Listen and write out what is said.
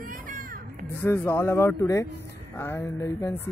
This is all about today, and you can see.